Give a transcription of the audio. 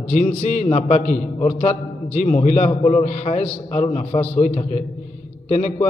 জিনচি নাপাকী, অৰ্থাৎ যি মহিলাসকলৰ হাইজ আৰু নাফাচ হৈ থাকে, তেনেকুৱা।